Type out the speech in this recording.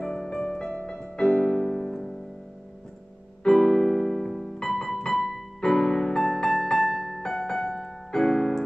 (no speech)